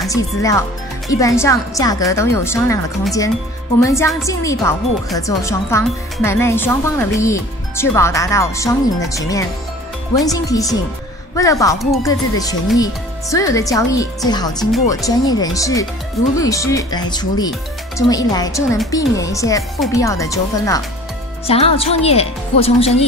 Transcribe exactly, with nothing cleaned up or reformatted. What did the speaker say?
细资料。一般上价格都有商量的空间，我们将尽力保护合作双方、买卖双方的利益，确保达到双赢的局面。温馨提醒：为了保护各自的权益，所有的交易最好经过专业人士如律师来处理，这么一来就能避免一些不必要的纠纷了。想要创业扩充生意。